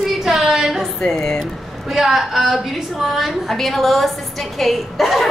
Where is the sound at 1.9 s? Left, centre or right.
Centre.